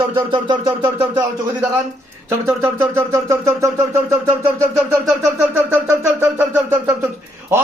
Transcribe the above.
চোখে দিয়ে তাকান।